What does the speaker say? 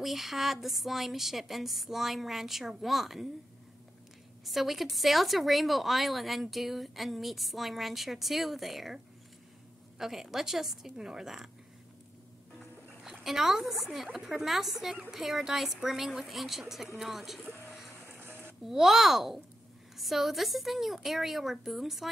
We had the slime ship in Slime Rancher 1. So we could sail to Rainbow Island and meet Slime Rancher 2 there. Okay, let's just ignore that. In all this, a Primastic paradise brimming with ancient technology. Whoa! So this is the new area where Boom Slime